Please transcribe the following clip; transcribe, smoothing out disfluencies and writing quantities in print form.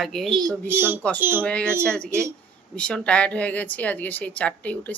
আগে তো ভীষণ কষ্ট হয়ে গেছে আজকে, ভীষণ টায়ার্ড হয়ে গেছি আজকে। সেই 4টেই উঠে।